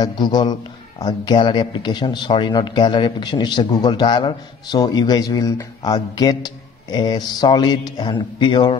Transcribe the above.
Google gallery application, sorry, not gallery application, it's a Google dialer. So you guys will get a solid and pure.